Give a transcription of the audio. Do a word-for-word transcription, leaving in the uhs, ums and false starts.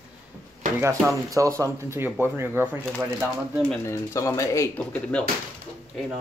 You got something, tell something to your boyfriend or your girlfriend, just write it down on them and then tell them, hey, don't forget the milk. You know.